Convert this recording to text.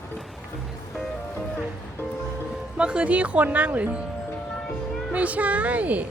มันคือที่คนนั่งหรือ ไม่ใช่